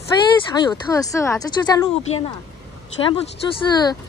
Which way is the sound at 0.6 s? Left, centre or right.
Centre.